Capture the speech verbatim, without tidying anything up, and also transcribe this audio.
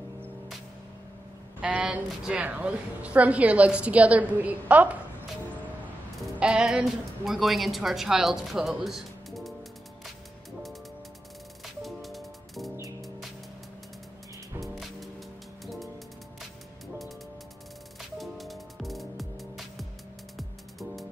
And down. From here, legs together, booty up. And we're going into our child's pose.